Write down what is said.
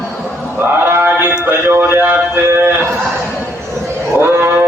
Varahi பிரச்சோதயாத். Om.